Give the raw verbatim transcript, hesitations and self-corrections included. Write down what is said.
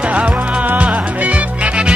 ገላዋን።